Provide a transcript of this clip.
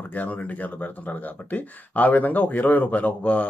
can 2 క్యాన్లు పెడుతుంటారు కాబట్టి ఆ విధంగా ఒక 20 రూపాయలు ఒక